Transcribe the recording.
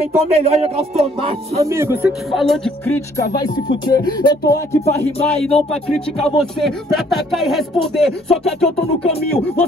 Então melhor jogar os tomates. Amigo, você que falou de crítica, vai se fuder. Eu tô aqui pra rimar e não pra criticar você, pra atacar e responder. Só que aqui eu tô no caminho.